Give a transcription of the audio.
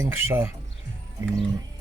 Większa.